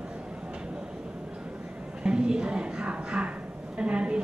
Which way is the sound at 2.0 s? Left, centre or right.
Centre.